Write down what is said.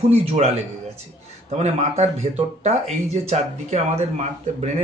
জোড়া লেগে গেছে। তার মানে মাথার ভেতরটা, এই যে চারদিকে আমাদের ব্রেনের।